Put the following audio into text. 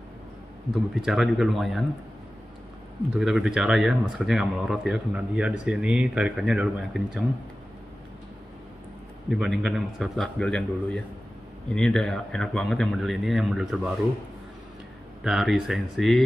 Untuk berbicara juga lumayan. Untuk kita berbicara ya, maskernya nggak melorot ya, karena dia di sini tarikannya udah lumayan kenceng dibandingkan dengan masker Duckbill yang dulu ya. Ini udah enak banget yang model ini, yang model terbaru dari Sensi.